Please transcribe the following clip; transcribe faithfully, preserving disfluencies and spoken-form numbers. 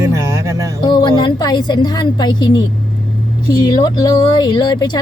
ดินหากันนะ เออวันนั้นไปเซ็นทรัลไปคลินิก ขี่รถเลยเลยไปชั้น